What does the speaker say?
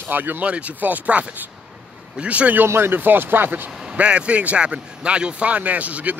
Your money to false prophets. When you send your money to false prophets, bad things happen. Now your finances are getting